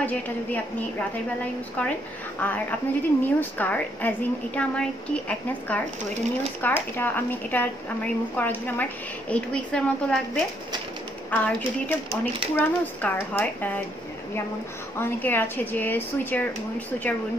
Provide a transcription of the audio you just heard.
যে এটা যদি আপনি রাতের বেলা ইউজ করেন। আর আপনার যদি নিউ স্কার, অ্যাজ ইন এটা আমার একটি অ্যাকনে স্কার, তো এটা নিউ স্কার, এটা আমার রিমুভ করার জন্য আমার 8 উইকসের মতো লাগবে। আর যদি এটা অনেক পুরানো স্কার হয়, যেমন অনেকের আছে যে সুচার উন্ড।